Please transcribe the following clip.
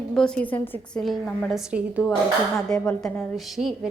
Big boss season 6-ൽ നമ്മുടെ ശ്രീതു, അർജുൻ, അതേപോലെ തന്നെ ഋഷി.